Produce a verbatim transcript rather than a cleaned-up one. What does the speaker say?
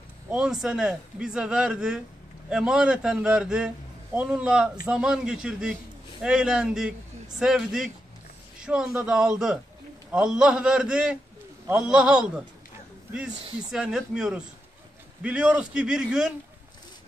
on sene bize verdi, emaneten verdi. Onunla zaman geçirdik, eğlendik, sevdik. Şu anda da aldı. Allah verdi, Allah aldı. Biz isyan etmiyoruz. Biliyoruz ki bir gün